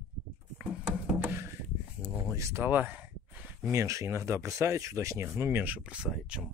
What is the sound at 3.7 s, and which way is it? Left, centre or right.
Speech, right.